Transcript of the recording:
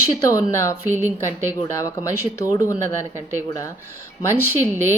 మనిషితో ఉన్న ఫీలింగ్ కంటే కూడా, ఒక మనిషి తోడు ఉన్న దానికంటే కూడా మనిషి.